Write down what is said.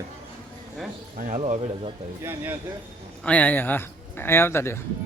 અહીંયા હાલો, આગળ જતા. અહીંયા, અહીંયા, હા, અહીંયા આવતા રહ્યો.